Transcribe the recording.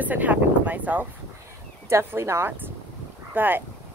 Happy with myself. Definitely not. But